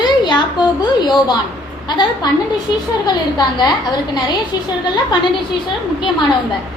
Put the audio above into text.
யாக்கோபு, யோவான். அதாவது 12 சீஷர்கள் இருக்காங்க. அவருக்கு நிறைய சீஷர்கள்ல 12 சீஷர்கள் முக்கியமானவங்க.